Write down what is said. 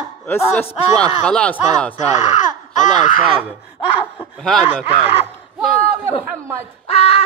اس اس بشواف، خلاص خلاص، هذا خلاص، هذا. واو يا محمد.